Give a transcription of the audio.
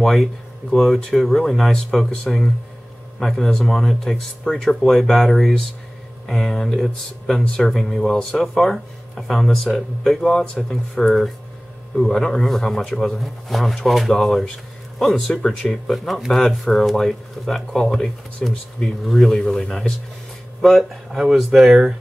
White glow to it, really nice focusing mechanism on it. It takes 3 AAA batteries, and it's been serving me well so far. I found this at Biglots, I think for, ooh, I don't remember how much it was, I think around $12. Wasn't super cheap, but not bad for a light of that quality. It seems to be really, really nice. But I was there.